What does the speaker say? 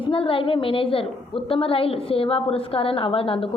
Divisional railway manager ఉత్తమ రైలు సేవా పురస్కారాన్ని అవార్డు అందుకున్నారు.